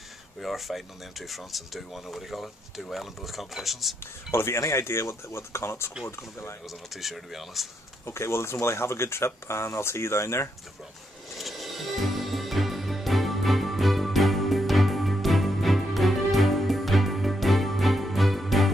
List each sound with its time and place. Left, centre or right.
0.4 s speech: centre
4.3 s speech: left
6.9 s speech: centre
8.0 s speech: left
11.3 s music: centre